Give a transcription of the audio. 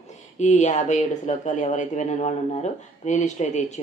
ఈ 57 శ్లోకాలు ఎవరైతే వినని వాళ్ళు ఉన్నారో ప్లేలిస్ట్లో అయితే ఇచ్చి.